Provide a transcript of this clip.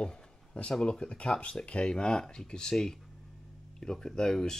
Let's have a look at the caps that came out. You can see, you look at those.